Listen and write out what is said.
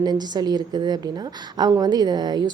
நெஞ்சு சளி இருக்குது அப்படின்னா அவங்க வந்து இதை யூஸ்.